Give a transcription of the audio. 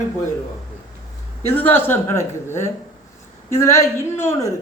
போயிடுவாங்க. இதுதான் சார் நடக்குது. இதில் இன்னொன்று.